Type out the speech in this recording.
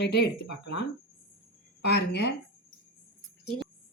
எடுத்து பார்க்கலாம். பாருங்கள்.